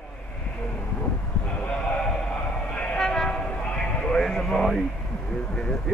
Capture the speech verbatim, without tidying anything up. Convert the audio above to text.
Where's the boy?